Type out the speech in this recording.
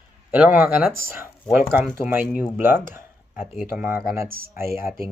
Hello mga kanats, welcome to my new vlog. At ito mga kanats ay ating